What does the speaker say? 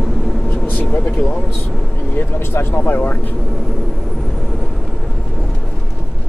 Acho que uns 50 quilômetros e entra no estado de Nova York.